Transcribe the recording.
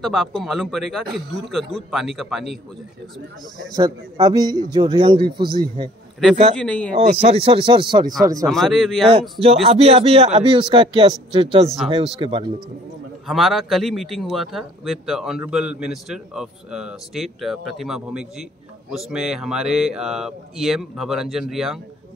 तब आपको मालूम पड़ेगा कि दूध का दूध, पानी का पानी हो जाएगा इसमें। सर, अभी जो रियांग रिफ्यूजी है, रेफ्यूजी नहीं है, sorry sorry sorry sorry sorry. हमारे रियांग जो अभी अभी अभी उसका क्या स्टेटस है उसके बारे में थोड़ा। हमारा कल ही मीटिंग हुआ था with honourable minister of state Pratima Bhoumik ji. उसमें हमारे EM Bhabaranjan Reang,